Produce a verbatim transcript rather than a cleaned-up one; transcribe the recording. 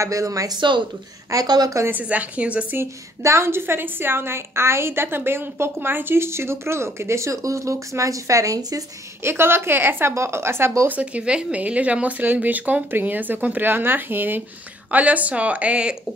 Cabelo mais solto, aí colocando esses arquinhos assim, dá um diferencial, né? Aí dá também um pouco mais de estilo pro look, deixa os looks mais diferentes. E coloquei essa, bo essa bolsa aqui vermelha, já mostrei no vídeo de comprinhas, eu comprei lá na Renner. Olha só, é, o